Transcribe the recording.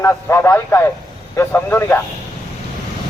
स्वाभाविक आहे, हे समजून घ्या.